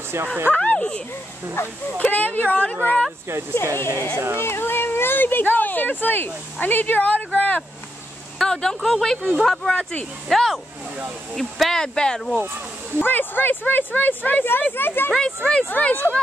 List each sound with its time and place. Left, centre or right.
0.5 s speech: left
2.0 s speech: left
3.7 s speech: left
8.4 s speech: centre
9.7 s speech: centre
10.3 s speech: centre
13.0 s speech: left
15.1 s speech: centre
15.7 s speech: left